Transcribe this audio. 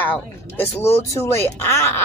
It's a little too late.